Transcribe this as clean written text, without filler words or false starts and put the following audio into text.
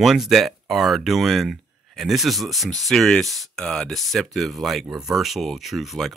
Ones that are doing, and this is some serious deceptive, like reversal of truth, like